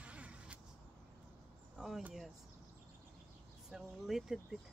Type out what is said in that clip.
Oh yes, it's a little bit.